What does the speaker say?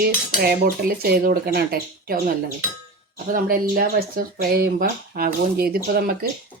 ഈ സ്പ്രേ ബോട്ടിൽ ചെയ്ത് കൊടുക്കണം കേട്ടോ ഏറ്റവും നല്ലത്. അപ്പോൾ നമ്മുടെ എല്ലാ വശവും സ്പ്രേ ചെയ്യുമ്പോൾ ആകുകയും ചെയ്ത്. ഇപ്പോൾ നമുക്ക്